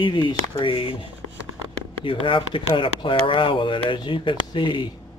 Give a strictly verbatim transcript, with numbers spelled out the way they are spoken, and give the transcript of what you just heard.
T V screen, you have to kind of play around with it. As you can see,